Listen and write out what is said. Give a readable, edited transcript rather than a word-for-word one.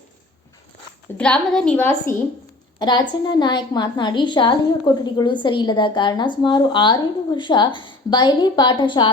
ಗ್ರಾಮದ ನಿವಾಸಿ ರಾಜಣ್ಣ ನಾಯಕ್ ಮಾತನಾಡಿ, ಶಾಲೆಯ ಕೊಠಡಿಗಳು ಸರಿಯಿಲ್ಲದ ಕಾರಣ ಸುಮಾರು 6-7 ವರ್ಷ ಬಯಲೇ ಪಾಠಶಾಲೆ.